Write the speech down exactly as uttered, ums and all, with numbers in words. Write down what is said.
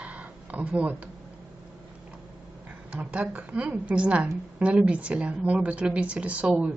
Вот. А так, ну, не знаю, на любителя. Может быть, любители соу.